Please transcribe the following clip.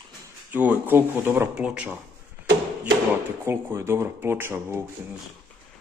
Joj, koliko dobra ploča. Jebate, koliko je dobra ploča, Bog te ne znam.